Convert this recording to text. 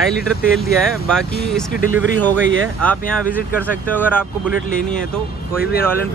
2.5 litre तेल दिया है। बाकी इसकी डिलीवरी हो गई है। आप यहाँ विजिट कर सकते हो अगर आपको बुलेट लेनी है तो, कोई भी रॉयल।